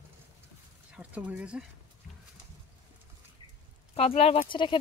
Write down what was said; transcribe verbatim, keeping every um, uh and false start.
সার্থক হয়ে গেছে। কাতলার বাচ্চাটা খেতে।